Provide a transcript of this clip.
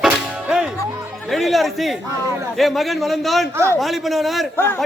ஏய், எழிலரசி, என் மகன் வளர்ந்தான், வாலிபனானார்.